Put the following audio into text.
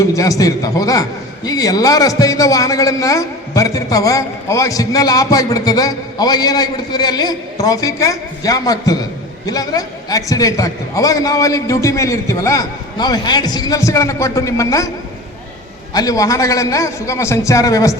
ಜಾಸ್ತಿ ಇರ್ತಾವ, ಹೌದಾ? ಈಗ ಎಲ್ಲಾ ರಸ್ತೆಯಿಂದ ವಾಹನಗಳನ್ನ ಬರ್ತಿರ್ತಾವ. ಅವಾಗ ಸಿಗ್ನಲ್ ಆಫ್ ಆಗಿಬಿಡ್ತದೆ. ಅವಾಗ ಏನಾಗ್ಬಿಡ್ತದೆ? ಅಲ್ಲಿ ಟ್ರಾಫಿಕ್ ಜಾಮ್ ಆಗ್ತದೆ, ಇಲ್ಲಾಂದ್ರೆ ಆಕ್ಸಿಡೆಂಟ್ ಆಗ್ತದೆ. ಅವಾಗ ನಾವು ಅಲ್ಲಿ ಡ್ಯೂಟಿ ಮೇಲೆ ಇರ್ತೀವಲ್ಲ, ನಾವು ಹ್ಯಾಂಡ್ ಸಿಗ್ನಲ್ಸ್ಗಳನ್ನು ಕೊಟ್ಟು ನಿಮ್ಮನ್ನ ಅಲ್ಲಿ ವಾಹನಗಳನ್ನ ಸುಗಮ ಸಂಚಾರ ವ್ಯವಸ್ಥೆ.